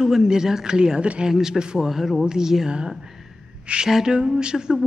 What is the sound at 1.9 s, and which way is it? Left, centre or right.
Mantra, centre.